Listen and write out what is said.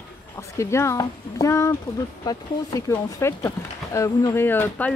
Alors ce qui est bien, hein, bien pour d'autres pas trop, c'est que en fait, vous n'aurez pas